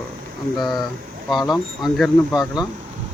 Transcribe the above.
அந்த பாலம் அங்கேருந்து பார்க்கலாம்.